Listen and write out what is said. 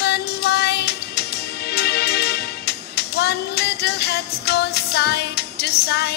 Wide. One little head goes side to side.